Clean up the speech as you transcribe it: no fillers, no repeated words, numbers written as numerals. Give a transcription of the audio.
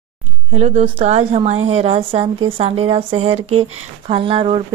Hello दोस्तों, आज हम आए हैं राजस्थान के सांडेराव शहर के फालना रोड पे।